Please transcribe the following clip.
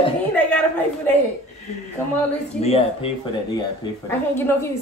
They gotta pay for that. Come on, let's kiss. They gotta pay for that. They gotta pay for that. I can't get no kiss.